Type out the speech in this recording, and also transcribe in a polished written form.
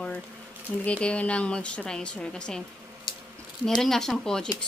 Maglagay kayo ng moisturizer kasi meron nga siyang kojic.